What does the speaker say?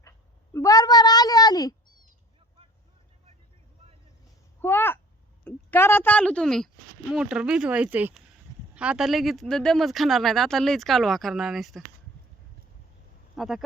बर बर, आली आली. हो, करा चालू तुम्ही. मोटर भिजवायचंय आता. लगेच दमच खाणार नाहीत आता, लईच कालवा करणार नाहीस आता.